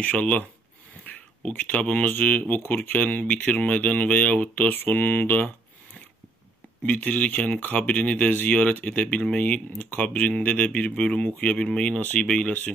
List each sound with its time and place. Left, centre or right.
0.0 s speech: left
1.0 s a sound: left
1.7 s speech: left
6.9 s speech: left
9.0 s speech: centre